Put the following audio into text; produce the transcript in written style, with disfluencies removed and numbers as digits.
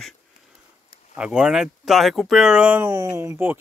Agora, né, tá recuperando um pouquinho.